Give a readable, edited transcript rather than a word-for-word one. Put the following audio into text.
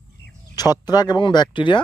ছত্রাক এবং ব্যাকটেরিয়া।